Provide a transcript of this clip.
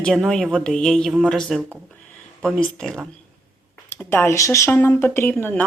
Льодяної води. Я її в морозилку помістила. Далі, що нам потрібно? Нам